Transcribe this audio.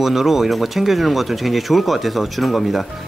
으로 이런 거 챙겨주는 것도 굉장히 좋을 것 같아서 주는 겁니다.